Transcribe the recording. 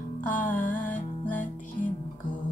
I let him go.